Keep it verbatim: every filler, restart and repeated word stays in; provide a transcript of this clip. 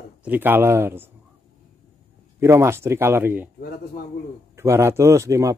Tricolor. Piro, Mas, tricolor iki? dua ratus lima puluh. dua ratus lima.